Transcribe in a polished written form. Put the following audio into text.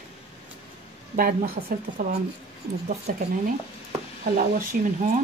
بعد ما غسلتها طبعا نظفتها كمان. هلا أول شي من هون.